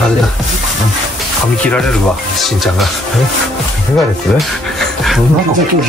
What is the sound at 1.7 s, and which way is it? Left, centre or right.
Speech, centre.